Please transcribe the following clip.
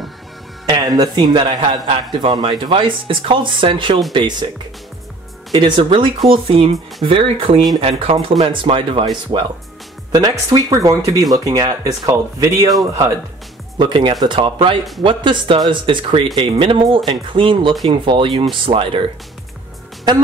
And the theme that I have active on my device is called Essential Basic. It is a really cool theme, very clean, and complements my device well. The next tweak we're going to be looking at is called VideoHUD. Looking at the top right, what this does is create a minimal and clean looking volume slider. And